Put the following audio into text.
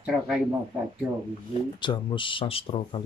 Sastra Kalimasada kuwi. Jamus Sastra.